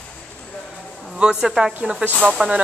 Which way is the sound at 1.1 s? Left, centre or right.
Centre.